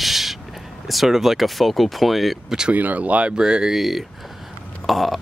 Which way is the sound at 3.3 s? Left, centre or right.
Centre.